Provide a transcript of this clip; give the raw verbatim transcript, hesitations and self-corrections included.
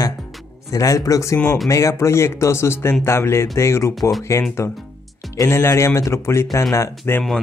Será el próximo megaproyecto sustentable de Grupo Gentor en el área metropolitana de Monterrey.